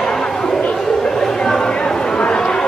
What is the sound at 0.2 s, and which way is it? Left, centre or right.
Chatter, left.